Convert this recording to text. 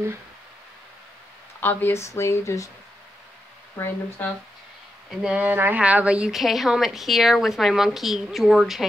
Obviously, just random stuff. And then I have a UK helmet here with my monkey George.